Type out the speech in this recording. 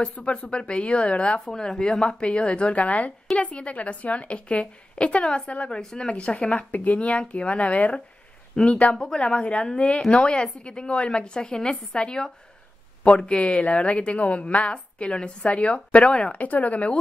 Fue súper, súper pedido, de verdad, fue uno de los videos más pedidos de todo el canal. Y la siguiente aclaración es que esta no va a ser la colección de maquillaje más pequeña que van a ver, ni tampoco la más grande. No voy a decir que tengo el maquillaje necesario, porque la verdad que tengo más que lo necesario. Pero bueno, esto es lo que me gusta.